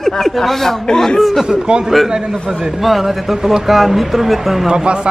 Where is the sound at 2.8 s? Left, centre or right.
Centre.